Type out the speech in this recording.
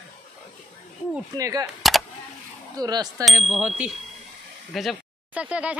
उठने का तो रास्ता है बहुत ही गजब। सकते हो गाइस।